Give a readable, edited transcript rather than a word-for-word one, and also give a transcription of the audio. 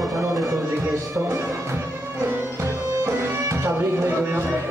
Ҳамватанони Тоҷикистон табрик мегӯям.